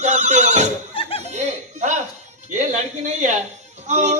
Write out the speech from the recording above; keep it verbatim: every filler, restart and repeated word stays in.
जानते हो? ये हाँ। ये लड़की नहीं है।